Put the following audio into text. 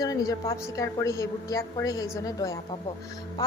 নিজৰ পাপ স্বীকাৰ কৰি সেইবোৰ ত্যাগ কৰে, সেইজনে দয়া পাব।